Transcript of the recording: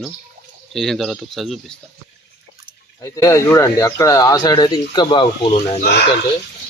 చేసిన తర్వాత ఒకసారి చూపిస్తాను. అయితే చూడండి, అక్కడ ఆ సైడ్ అయితే ఇంకా బాగా పూలు ఉన్నాయండి. ఎందుకంటే